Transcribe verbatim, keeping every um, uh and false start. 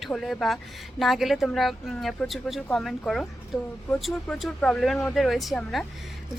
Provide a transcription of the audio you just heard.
হলে বা না গেলে তোমরা প্রচুর প্রচুর কমেন্ট করো। তো প্রচুর প্রচুর প্রবলেমের মধ্যে রয়েছি আমরা।